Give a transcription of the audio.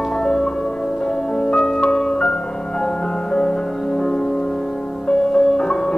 (no speech)